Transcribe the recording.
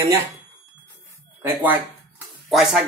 Em nhé. Đây quay quay sách.